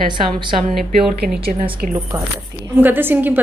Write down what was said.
सामने प्योर के नीचे ना इसकी लुक आ जाती है। मुकद्दस इनकी।